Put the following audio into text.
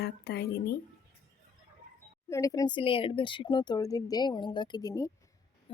ಹಾಕ್ತಾಯಿದ್ದೀನಿ. ನೋಡಿ ಫ್ರೆಂಡ್ಸ್, ಇಲ್ಲಿ ಎರಡು ಬೆಡ್ಶೀಟ್ನು ತೊಳೆದಿದ್ದೆ, ಒಣಗಾಕಿದ್ದೀನಿ.